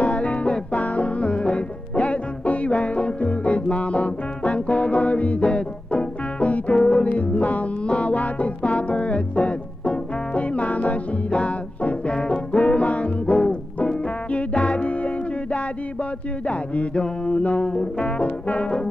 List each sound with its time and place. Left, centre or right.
0.0 s music: left
7.2 s music: left
16.4 s mantra: left
17.4 s music: left
17.6 s brass instrument: left